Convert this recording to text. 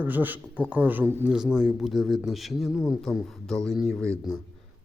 Также ж покажу, не знаю, буде видно чи ні, ну, вон там вдалині видно.